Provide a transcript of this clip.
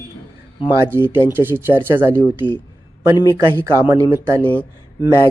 माझी त्यांच्याशी चर्चा झाली होती, पण मी काही कामानिमित्ताने.